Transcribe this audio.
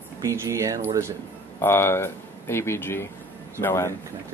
BGN, what is it? ABG, no N.